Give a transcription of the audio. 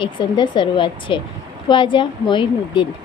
એક સુંદર શરૂઆત છે. ખ્વાજા મોઇનુદ્દીન.